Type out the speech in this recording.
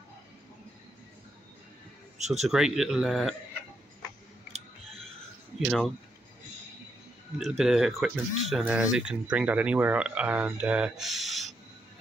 So it's a great little, you know, little bit of equipment, and you can bring that anywhere. And